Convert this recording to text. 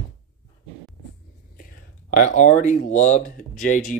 I already loved JG